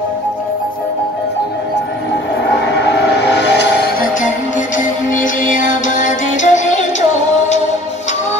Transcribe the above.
वतन वतन मेरे आबाद रहे तो।